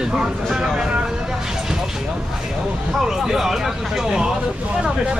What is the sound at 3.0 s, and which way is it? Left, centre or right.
Speech, centre.